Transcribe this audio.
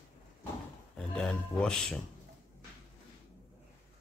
And then washroom.